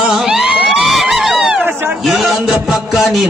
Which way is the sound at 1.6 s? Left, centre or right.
Right.